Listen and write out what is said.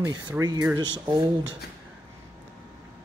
Only 3 years old.